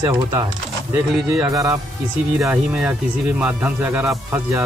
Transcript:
होता है। देख लीजिए, अगर आप किसी भी राही में या किसी भी माध्यम से अगर आप फंस जा।